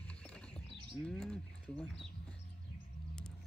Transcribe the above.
Chua.